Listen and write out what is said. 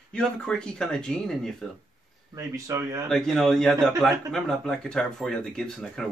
You have a quirky kind of gene in you, Phil. Maybe so, yeah. Like, you know, you had that black, remember that black guitar before you had the Gibson, that kind of